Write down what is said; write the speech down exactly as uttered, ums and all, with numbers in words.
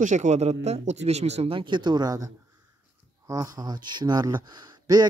O'sha kvadratda o'ttiz besh ming so'mdan ketaveradi. Ha ha, tushunarli.